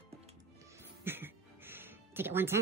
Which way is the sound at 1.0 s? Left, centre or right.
Centre.